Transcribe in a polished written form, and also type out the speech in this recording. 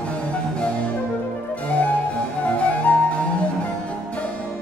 (no speech)